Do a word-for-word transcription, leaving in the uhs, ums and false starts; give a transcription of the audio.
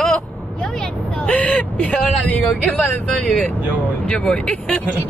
Yo voy al zoo. Y ahora digo, ¿quién va al zoo? Y dice, Yo voy. Yo voy.